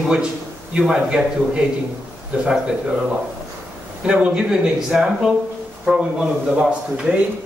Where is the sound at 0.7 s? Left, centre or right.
Centre.